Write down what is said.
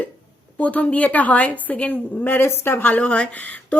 প্রথম বিয়েটা হয়, সেকেন্ড ম্যারেজটা ভালো হয়। তো।